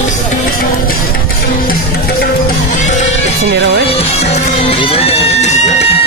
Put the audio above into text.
एकछिन हेरौँ है।